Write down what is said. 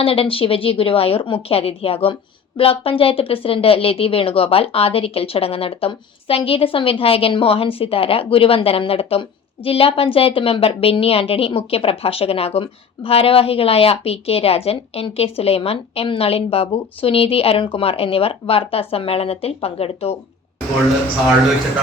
നടൻ ശിവജി ഗുരുവായൂർ മുഖ്യാതിഥിയാകും. Block panchayat president ലതി Venugopal ആദരിക്കൽ ചടങ്ങ് നടത്തും. സംഗീത സംവിധായകൻ മോഹൻ സിതാര ഗുരുവന്ദനം നടത്തും. ജില്ലാ പഞ്ചായത്ത് മെമ്പർ ബെന്നി ആന്റണി മുഖ്യപ്രഭാഷകനാകും. ഭാരവാഹികളായ P K. Rajan, N K. Sulaiman, M Nalin Babu, Suneethi Arunkumar എന്നിവർ വാർത്താ സമ്മേളനത്തിൽ പങ്കെടുത്തു. ഹാളിൽ വെച്ചിട്ടാണ്.